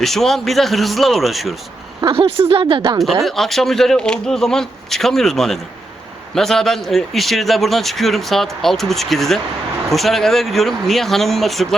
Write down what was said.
Şu an bir de hırsızlarla uğraşıyoruz. Ha, hırsızlar da dandı. Tabii akşam üzeri olduğu zaman çıkamıyoruz mahalleden. Mesela ben iş yerinde buradan çıkıyorum saat 6.30-7'de. Koşarak eve gidiyorum. Niye? Hanımımla çocuklar.